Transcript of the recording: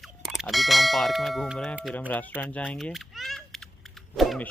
अभी तो हम पार्क में घूम रहे हैं, फिर हम रेस्टोरेंट जाएंगे। और।